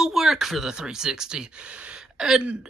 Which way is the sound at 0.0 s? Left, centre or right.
Centre.